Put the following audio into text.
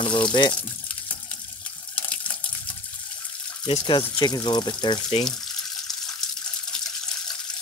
A little bit. Just because the chicken's a little bit thirsty.